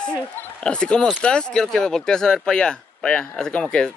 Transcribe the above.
Así como estás, quiero que me voltees a ver para allá, para allá. Así como que.